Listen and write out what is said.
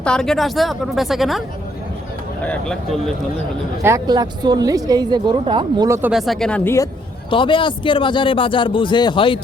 Target আসছে আপনার বেচা কেনার? 1,40,000 হলে। 1,40,000। এই যে গরুটা মূলত বেচা কেনা নিয়ে, তবে আজকের বাজারে বাজার বুঝে হয়তো।